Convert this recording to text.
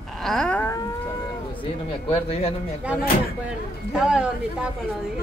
Ah. Pues sí, no me acuerdo, yo ya no me acuerdo. Ya no me acuerdo. Estaba dormida cuando dije.